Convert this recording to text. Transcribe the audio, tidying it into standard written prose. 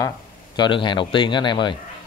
Cho đơn hàng đầu tiên á anh em ơi.